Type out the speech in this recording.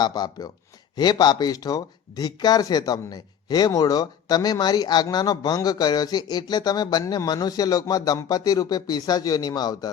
આપ્યો. હે પાપિષ્ઠો, ધિક્કાર છે તમને. હે મૂળો, તમે મારી આજ્ઞાનો ભંગ કર્યો છે એટલે તમે બંને મનુષ્ય લોકમાં દંપતી રૂપે પિશાચ યોનિમાં અવતરો.